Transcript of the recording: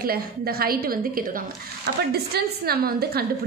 இந்த ஹைட்டு வந்து கேட்டிருக்காங்க. அப்போ டிஸ்டன்ஸ் நம்ம வந்து கண்டுபிடி.